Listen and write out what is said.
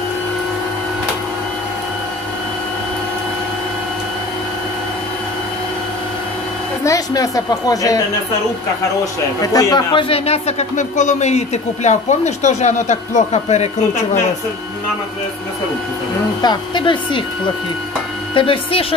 Знаешь, мясо похожее. Это мясорубка хорошая. Это Какое похожее мясо, как мы в Коломыи ты куплял. Помнишь, тоже оно так плохо мясо? Ну, так перекручивалось? мясо, мама твоя мясорубку собрала. Ну, так, тебе всіх плохі. Тебе всі, що